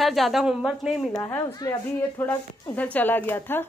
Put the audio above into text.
ज़्यादा होमवर्क नहीं मिला है, उसलिए अभी ये थोड़ा उधर चला गया था।